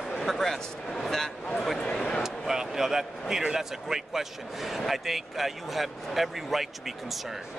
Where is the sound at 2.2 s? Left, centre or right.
Centre.